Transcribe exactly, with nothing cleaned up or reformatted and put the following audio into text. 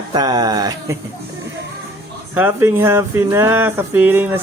Tay. Happy happy na, kapiling na.